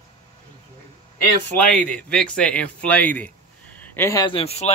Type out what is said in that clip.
Inflated. Vic said inflated. It has inflated.